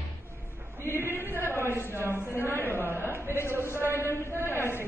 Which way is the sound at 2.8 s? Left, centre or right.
Right.